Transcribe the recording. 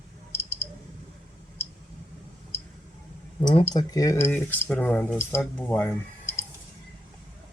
Ну, такий експеримент. Ось так буває.